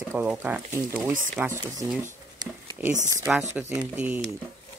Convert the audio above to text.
Você coloca em dois plásticozinhos. Esses plásticozinhos de